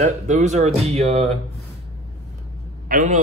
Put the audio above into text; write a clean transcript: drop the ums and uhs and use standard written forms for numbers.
Those are the, I don't know.